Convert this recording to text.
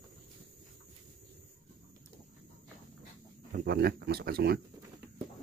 Pelan-pelan ya, masukkan semua.